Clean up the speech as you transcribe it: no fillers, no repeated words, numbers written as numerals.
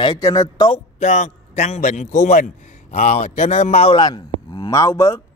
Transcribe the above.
Để cho nó tốt cho căn bệnh của mình, cho nó mau lành, mau bớt.